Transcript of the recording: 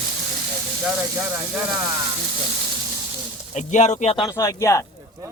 11 11 11. 11 રૂપિયા, 311.